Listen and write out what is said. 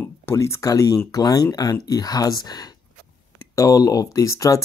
politically inclined, and he has all of the strategy.